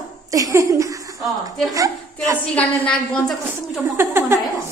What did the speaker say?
तेरो सिगाने नाक बन्छ, कस्तो मिठो मक्ख बनायो।